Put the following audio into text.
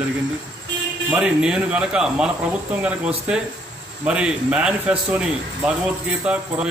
జరిగింది. మరి నేను గనక మన ప్రభుత్వం గనక వస్తే మరి మేనిఫెస్టోని భగవద్గీత.